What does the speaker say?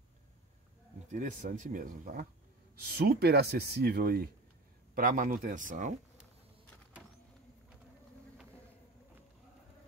Interessante mesmo, tá? Super acessível aí para manutenção.